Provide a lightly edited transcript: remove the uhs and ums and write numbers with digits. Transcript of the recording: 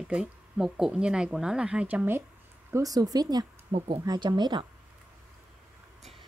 Kg. Một cuộn như này của nó là 200m, cước sulfit nha, một cuộn 200m ạ.